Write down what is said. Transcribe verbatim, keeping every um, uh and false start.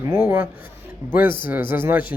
Відмова без зазначення.